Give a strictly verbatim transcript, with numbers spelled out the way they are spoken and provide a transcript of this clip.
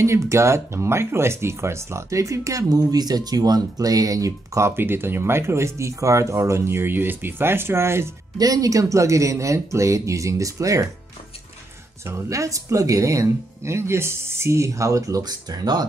And you've got the micro S D card slot. So if you've got movies that you want to play and you copied it on your micro S D card or on your U S B flash drive, then you can plug it in and play it using this player. So let's plug it in and just see how it looks turned on.